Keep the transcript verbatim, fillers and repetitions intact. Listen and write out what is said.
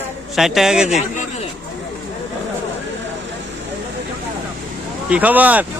ষাট টাকা কেজি। কি খবর?